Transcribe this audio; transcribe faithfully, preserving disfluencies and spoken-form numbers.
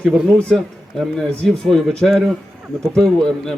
Вернувся, ем, з'їв свою вечерю, попив ем,